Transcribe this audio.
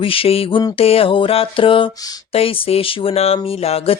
विषयी गुंते अहोरात्र, तैसे शिवनामी लागत.